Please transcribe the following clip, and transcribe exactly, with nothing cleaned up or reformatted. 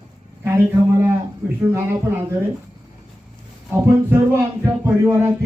कार्यक्रमाला विष्णू नाना पण हजर आहे. आपण सर्व आमच्या परिवारातील.